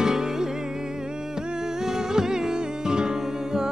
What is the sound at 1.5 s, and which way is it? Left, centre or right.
Music, centre.